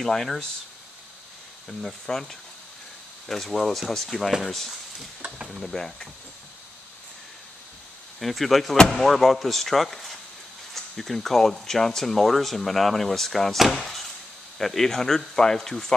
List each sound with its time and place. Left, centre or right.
0.0 s speech: centre
1.7 s speech: centre
8.2 s speech: centre